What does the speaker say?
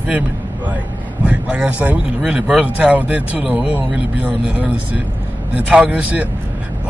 Feel me? Right. Like I say, we can really versatile with that too though. We don't really be on the other shit. The talking shit.